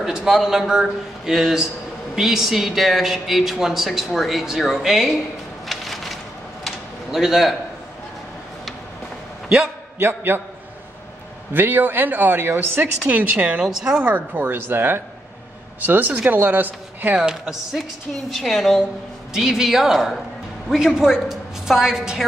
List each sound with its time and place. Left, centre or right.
0.0 s a man's voice: centre
5.7 s a sound: centre
9.9 s speech: right
11.5 s speech: right
13.0 s speech: right
13.7 s speech: centre
13.9 s speech: right
17.2 s a man's voice: centre
18.3 s speech: centre
19.3 s a man's voice: centre